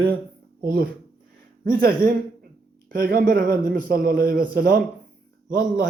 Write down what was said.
Olur. Nitekim Peygamber Efendimiz sallallahu aleyhi ve sellem vallahi.